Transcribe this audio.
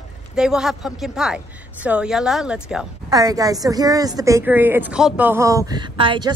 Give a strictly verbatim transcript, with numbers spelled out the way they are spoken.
They will have pumpkin pie. So yalla, let's go. All right, guys, so here is the bakery. It's called Boho. I just